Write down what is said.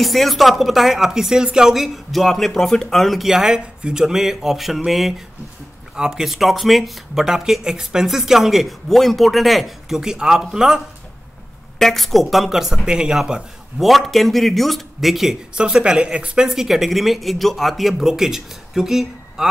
Sales तो आपको पता है, आपकी सेल्स क्या होगी, जो आपने प्रॉफिट अर्न किया है फ्यूचर में, ऑप्शन में, आपके स्टॉक्स में। बट आपके एक्सपेंसेस क्या होंगे वो इंपॉर्टेंट है, क्योंकि आप अपना टैक्स को कम कर सकते हैं यहां पर। What can be reduced, देखिए सबसे पहले एक्सपेंस की कैटेगरी में एक जो आती है ब्रोकेज, क्योंकि